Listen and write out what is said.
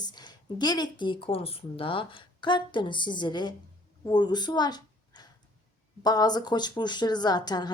gerektiği konusunda kartların sizlere vurgusu var. Bazı koç burçları zaten.